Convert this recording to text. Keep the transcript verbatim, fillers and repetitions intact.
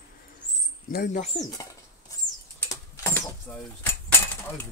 No nothing. Pop those over.